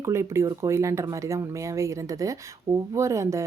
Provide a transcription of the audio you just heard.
இப்படி ஒரு கோயிலான்ற மாதிரி தான் உண்மையாகவே இருந்தது. ஒவ்வொரு அந்த